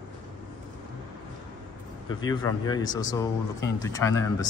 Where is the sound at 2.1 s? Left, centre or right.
Centre.